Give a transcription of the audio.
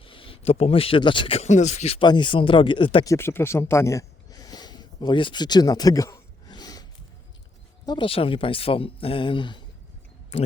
To pomyślcie, dlaczego one w Hiszpanii są drogie. Takie, przepraszam, tanie. Bo jest przyczyna tego. Dobra, szanowni Państwo.